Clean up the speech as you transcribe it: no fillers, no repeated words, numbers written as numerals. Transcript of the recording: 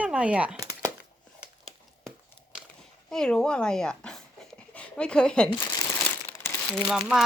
อะไรอ่ะ ไม่รู้อะไรอ่ะ ไม่เคยเห็น มีมาม่า